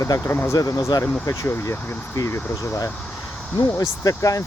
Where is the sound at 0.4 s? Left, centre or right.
Left.